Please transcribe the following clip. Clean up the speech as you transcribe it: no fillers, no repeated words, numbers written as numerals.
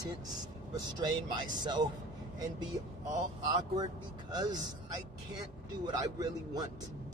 Tense, restrain myself, and be all awkward because I can't do what I really want to.